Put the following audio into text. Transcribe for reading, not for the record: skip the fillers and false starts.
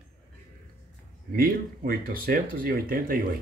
1888.